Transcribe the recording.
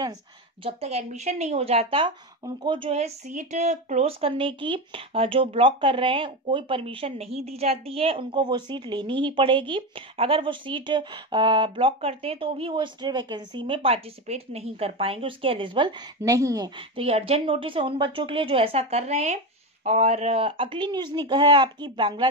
जब तक एडमिशन नहीं हो जाता उनको जो है सीट क्लोज करने की जो ब्लॉक कर रहे हैं कोई परमिशन नहीं दी जाती है, उनको वो सीट लेनी ही पड़ेगी। अगर वो सीट ब्लॉक करते हैं तो भी वो स्ट्रे वैकेंसी में पार्टिसिपेट नहीं कर पाएंगे, उसके एलिजिबल नहीं है। तो ये अर्जेंट नोटिस है उन बच्चों के लिए जो ऐसा कर रहे हैं। और अगली न्यूज़ है आपकी बांग्लादेश।